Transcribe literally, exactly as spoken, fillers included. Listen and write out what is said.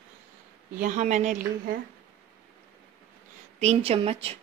यहाँ मैंने ली है तीन चम्मच।